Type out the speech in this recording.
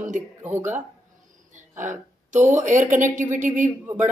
होगा। तो air connectivity भी।